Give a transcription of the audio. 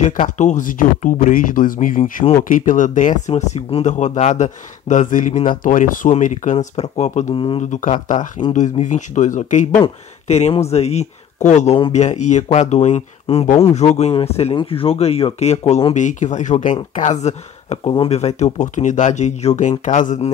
Dia 14 de outubro aí de 2021, ok? Pela 12ª rodada das eliminatórias sul-americanas para a Copa do Mundo do Catar em 2022, ok? Bom, teremos aí Colômbia e Equador, hein? Um bom jogo, hein? Um excelente jogo aí, ok? A Colômbia aí que vai jogar em casa. A Colômbia vai ter oportunidade aí de jogar em casa.